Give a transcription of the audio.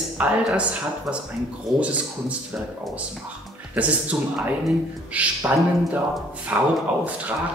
All das hat, was ein großes Kunstwerk ausmacht. Das ist zum einen spannender Farbauftrag.